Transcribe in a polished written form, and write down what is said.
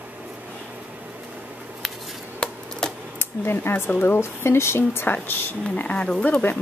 And then as a little finishing touch, I'm going to add a little bit